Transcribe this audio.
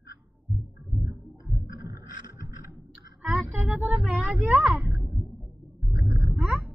First ଏକାଥରେ ବେଳା ଯିବା। ହଁ।